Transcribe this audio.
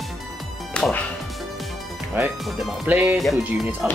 Voila. Right, put them on play. Yep. 2 G units out.